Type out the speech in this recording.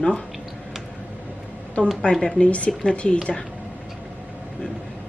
เนาะ ต้มไปแบบนี้10 นาทีจ้ะ